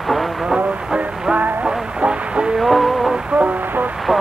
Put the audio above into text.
Come up and ride the old folks.